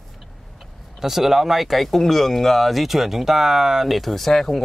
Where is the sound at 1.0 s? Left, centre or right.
Centre.